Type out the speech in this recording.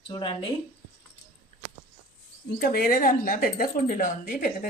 చూడండి, ఇంకా వేరే దాంట్లో పెద్ద కుండీలో ఉంది, పెద్ద.